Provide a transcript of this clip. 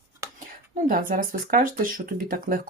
Ну да, зараз ви скажете, що тобі так легко.